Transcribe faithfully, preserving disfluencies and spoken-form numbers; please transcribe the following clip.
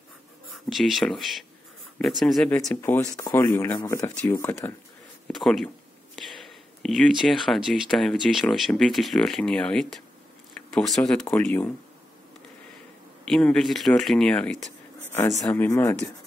J שלוש. בעצם זה בעצם פורס את כל U, למה כתבתי U קטן? את כל U. J אחת, J שתיים ו-J שלוש הן בלתי תלויות ליניארית, פורסות את כל U. אם הן בלתי תלויות ליניארית, אז הממד.